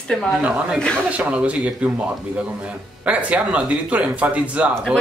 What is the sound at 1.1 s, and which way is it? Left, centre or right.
Speech, centre.